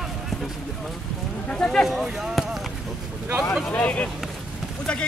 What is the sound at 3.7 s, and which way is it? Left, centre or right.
Speech, centre.